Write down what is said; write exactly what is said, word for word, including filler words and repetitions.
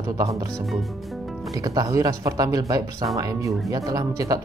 Tahun tersebut. Diketahui Rashford tampil baik bersama M U. Ia telah mencetak.